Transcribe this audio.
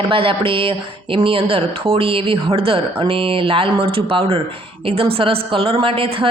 ત્યારબાદ આપણે એમની અંદર થોડી એવી હળદર અને લાલ મરચું પાવડર એકદમ સરસ કલર માટે.